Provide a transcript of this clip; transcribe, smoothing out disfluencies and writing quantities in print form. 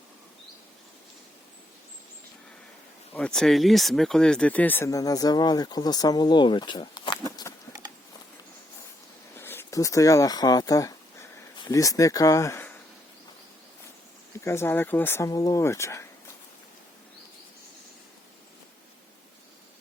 Оцей ліс ми колись в дитинстві називали коло Самоловича. Тут стояла хата лісника. І казали коло Самоловича.